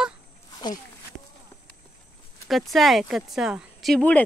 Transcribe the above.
कच्चा आहे, कच्चा चिबूड आहे.